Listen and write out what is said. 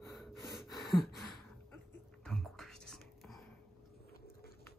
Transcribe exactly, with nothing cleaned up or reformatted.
断固拒否ですね。